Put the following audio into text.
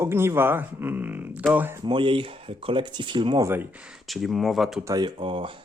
Ogniwa do mojej kolekcji filmowej, czyli mowa tutaj o